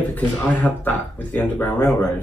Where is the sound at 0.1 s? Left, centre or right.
Left.